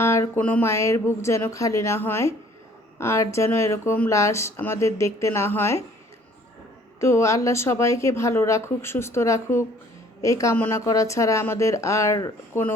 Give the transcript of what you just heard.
আর কোনো মায়ের বুক যেন খালি না হয়, আর যেন এরকম লাশ আমাদের দেখতে না হয়। তো আল্লাহ সবাইকে ভালো রাখুক, সুস্থ রাখুক, এই কামনা করা ছাড়া আমাদের আর কোনো।